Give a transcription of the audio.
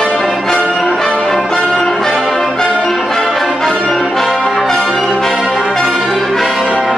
(no speech)